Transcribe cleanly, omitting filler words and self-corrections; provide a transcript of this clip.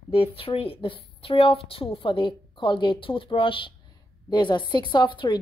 The 3 of 2 for the Colgate toothbrush. There's a 6 of 3.